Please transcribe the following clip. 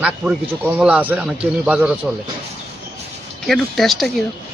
নাগপুরে কিছু কমলা আছে, অনেক কেনুই বাজারে চলে। কেনুর টেস্টটা কিরকম?